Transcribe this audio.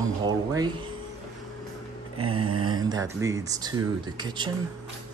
Hallway, and that leads to the kitchen.